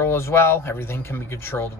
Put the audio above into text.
As well, everything can be controlled.